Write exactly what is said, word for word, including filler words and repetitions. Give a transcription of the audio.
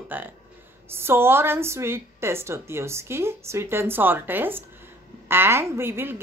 होता है। Sour and sweet test होती है उसकी, sweet and sour taste, and we will.